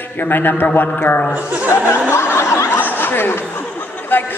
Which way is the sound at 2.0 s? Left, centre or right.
Left.